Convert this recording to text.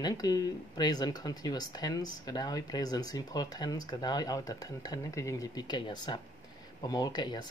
ហ្នឹងគឺ present continuous tense ក៏ដោយ present simple tense ក៏ដោយឲ្យតែ tense ហ្នឹងគឺយើងនិយាយពីកិរិយាសព្ទប្រមូលកិរិយា។